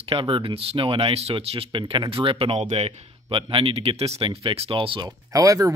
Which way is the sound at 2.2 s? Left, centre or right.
Right.